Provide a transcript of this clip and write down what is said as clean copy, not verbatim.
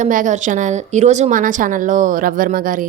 Back our channel. ఈరోజు మన ఛానల్లో రవివర్మ గారి